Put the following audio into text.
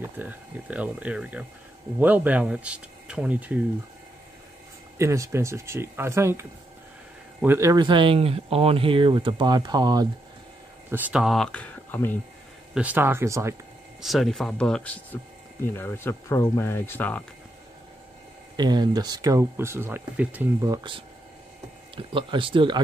Get the elevator. There we go. Well balanced 22, inexpensive, cheap. I think with everything on here, with the bipod, the stock, I mean, the stock is like 75 bucks. It's a, you know, it's a ProMag stock, and the scope, which is like 15 bucks. I